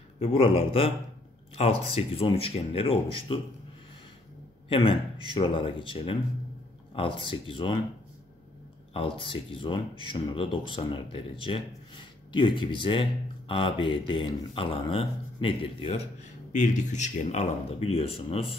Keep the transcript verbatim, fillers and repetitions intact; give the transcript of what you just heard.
Ve buralarda altı, sekiz, on üçgenleri oluştu. Hemen şuralara geçelim. altı, sekiz, on, altı, sekiz, on. Şunlar da doksanlar derece. Diyor ki bize A B D'nin alanı nedir diyor. Bir dik üçgenin alanı da biliyorsunuz.